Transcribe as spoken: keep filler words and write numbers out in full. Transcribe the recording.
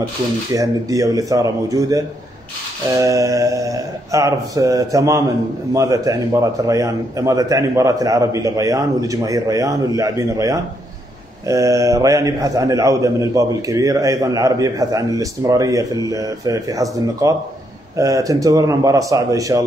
تكون فيها الندية والإثارة موجودة. أعرف تماما ماذا تعني مباراة الريان، ماذا تعني مباراة العربي للريان ولجماهير الريان وللاعبين الريان. الريان يبحث عن العودة من الباب الكبير، أيضا العربي يبحث عن الاستمرارية في في حصد النقاط. تنتظرنا مباراة صعبة إن شاء الله.